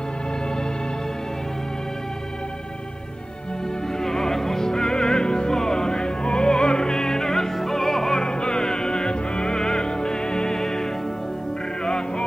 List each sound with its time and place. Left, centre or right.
4.0 s music: centre
8.3 s music: centre